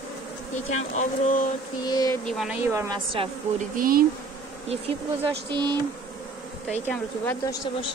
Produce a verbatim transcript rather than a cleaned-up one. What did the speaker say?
یکم آب رو توی لیوانای یه بار مصرف بریدیم، یه فیبر گذاشتیم تا یکم رطوبت داشته باشه.